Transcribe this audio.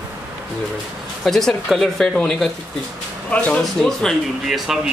अच्छा sir, colour fade होने का चांस नहीं? बहुत फाइन ज्वेलरी है सब।